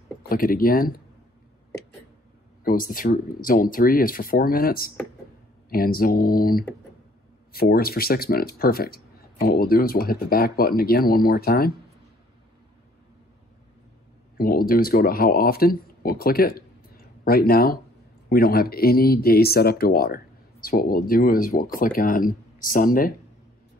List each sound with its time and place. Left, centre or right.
0.3 s speech: left
2.6 s speech: left
14.3 s speech: left